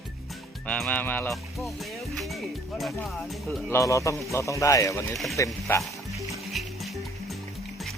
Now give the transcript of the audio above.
มามามาเรา บอกแล้วพี่ว่าเรามา เราต้องได้อะวันนี้ต้องเต็มตา